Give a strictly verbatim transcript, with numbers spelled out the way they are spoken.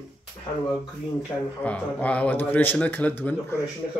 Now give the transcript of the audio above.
Waxaan waa greenkan waxaan ugu talagalay Waa waa decorationada kala duwan. Decoration.